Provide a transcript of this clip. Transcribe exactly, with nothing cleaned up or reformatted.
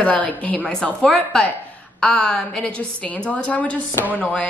I like hate myself for it, but um, and it just stains all the time, which is so annoying.